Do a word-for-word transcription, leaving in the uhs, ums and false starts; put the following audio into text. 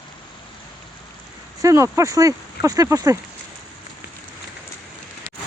Синок, пошли, пошли, пошли.